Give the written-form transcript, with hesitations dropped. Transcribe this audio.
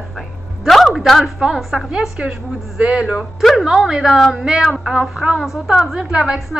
Fin. Donc, dans le fond, ça revient à ce que je vous disais, là. Tout le monde est dans la merde en France. Autant dire que la vaccination